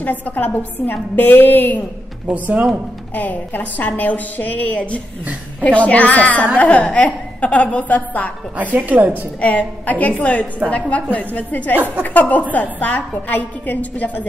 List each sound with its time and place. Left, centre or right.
0.0 s a woman's voice: left
2.2 s a woman's voice: right
3.2 s a woman's voice: left
8.7 s a woman's voice: right
9.4 s a woman's voice: left